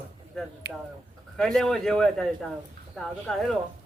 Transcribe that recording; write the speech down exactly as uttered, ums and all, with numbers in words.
ખાઈ લેવો જેવો હોય તારે તારો તારો તો કાઢેલો.